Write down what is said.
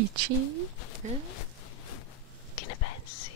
Dici? Eh? Che ne pensi?